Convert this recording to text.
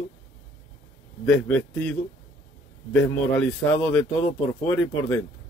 desvestido, desmoralizado de todo por fuera y por dentro.